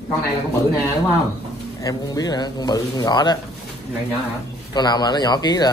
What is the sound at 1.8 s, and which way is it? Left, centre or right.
Speech, centre.